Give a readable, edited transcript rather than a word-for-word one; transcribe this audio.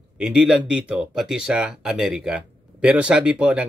Hindi lang dito, pati sa Amerika. Pero sabi po ng